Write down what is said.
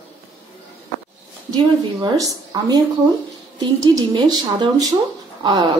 Dear viewers, আমি এখন 3টি ডিমের সাদা অংশ।